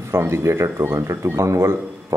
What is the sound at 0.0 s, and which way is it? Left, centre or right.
Speech, right.